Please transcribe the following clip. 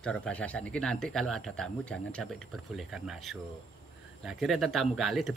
Cara bahasa saat ini nanti kalau ada tamu jangan sampai diperbolehkan masuk. Nah, akhirnya tamu kalih.